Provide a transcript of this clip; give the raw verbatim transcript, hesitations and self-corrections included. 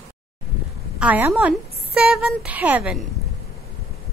I am on seventh heaven.